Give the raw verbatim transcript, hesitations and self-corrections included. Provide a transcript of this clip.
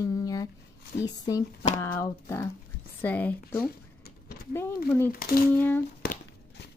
E sem pauta, certo? Bem bonitinha.